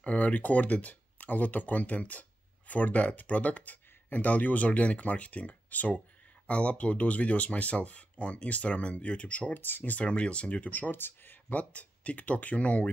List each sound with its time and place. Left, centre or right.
0.0 s speech: left
9.5 s speech: left
9.9 s speech: left
11.5 s speech: left